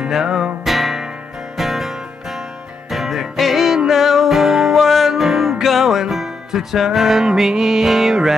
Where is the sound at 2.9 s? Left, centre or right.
Centre.